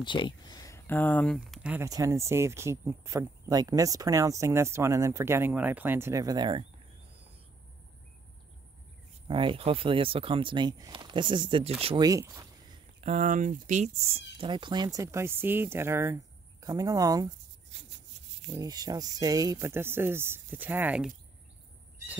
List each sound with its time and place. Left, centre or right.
0.0 s speech: centre
9.3 s speech: right
13.0 s speech: right; by 17.3 s centre
17.6 s a sound: right
18.5 s speech: centre